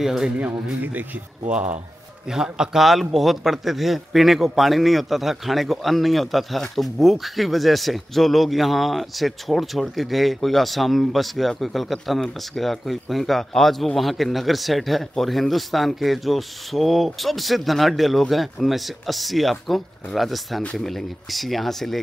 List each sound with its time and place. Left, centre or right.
0.0 s speech: centre
1.5 s speech: right; by 22.0 s centre